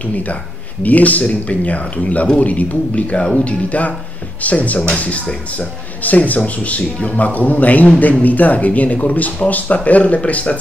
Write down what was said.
Di essere impegnato in lavori di pubblica utilità senza un'assistenza, senza un sussidio, ma con una indennità che viene corrisposta per le prestazioni.